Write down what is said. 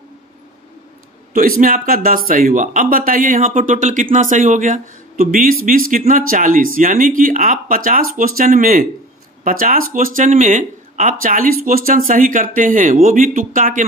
तो इसमें आपका 10 सही हुआ। अब बताइए यहाँ पर टोटल कितना सही हो गया, तो 20 20 कितना 40, यानी कि आप 50 क्वेश्चन में आप 40 क्वेश्चन सही करते हैं, वो भी तुक्का के।